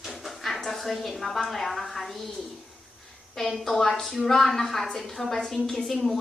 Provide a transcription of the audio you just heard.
อาจจะเคยเห็นมาบ้างแล้วนะคะนี่ เป็นตัว Curon นะคะ Gentle Brightening Cleansing Mousse.